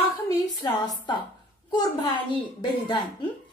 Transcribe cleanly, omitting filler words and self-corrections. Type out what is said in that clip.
Means Rasta, കുർബാനി Balidan.